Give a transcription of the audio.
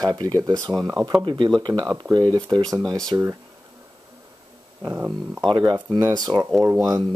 Happy to get this one. I'll probably be looking to upgrade if there's a nicer autograph than this, or one.